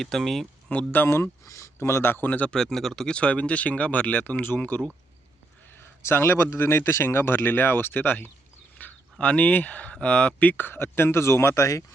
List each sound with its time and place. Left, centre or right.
0.0 s speech: centre
0.7 s speech: left
1.5 s a man's voice: left
2.5 s a man's voice: centre; by 8.3 s left
8.8 s a sound: left
9.1 s speech: centre; by 11.9 s left